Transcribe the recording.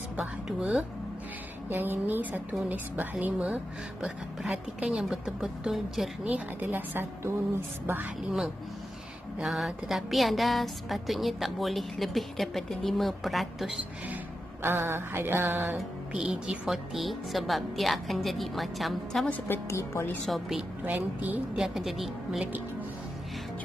2. Yang ini 1:5. Perhatikan yang betul-betul jernih adalah 1:5. Tetapi anda sepatutnya tak boleh lebih daripada 5% PEG 40 sebab dia akan jadi macam sama seperti polysorbate 20, dia akan jadi melekit.